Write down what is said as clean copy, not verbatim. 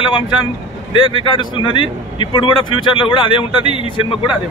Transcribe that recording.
వంశం they record ఇస్తున్నది. ఇప్పుడు కూడా ఫ్యూచర్ లో కూడా అదే ఉంటది, ఈ సినిమా కూడా అదే.